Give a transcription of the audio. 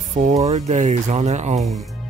4 days on their own.